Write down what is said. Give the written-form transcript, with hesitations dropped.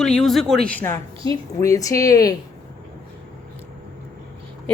ইউজই করিস না, কি করেছে।